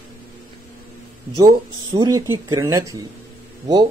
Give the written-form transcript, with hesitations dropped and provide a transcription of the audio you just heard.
जो सूर्य की किरणें थी वो